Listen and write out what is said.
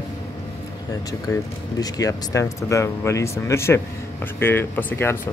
Čia kai biškį apstengs, tada valysim. Ir šiaip, aš kai pasikelsiu.